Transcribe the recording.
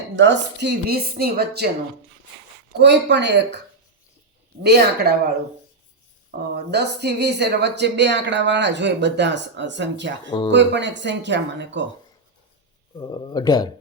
10થી 20ની વચ્ચેનું કોઈ પણ એક બે આંકડાવાળું, 10થી 20 એટલે વચ્ચે બે આંકડાવાળા જ હોય બધા સંખ્યા. કોઈ પણ એક સંખ્યા મને કહો. 18.